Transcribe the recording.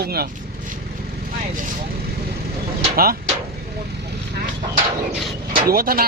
งอ่ะ ไม่เดี๋ยวของ ฮะ อยู่วัฒนา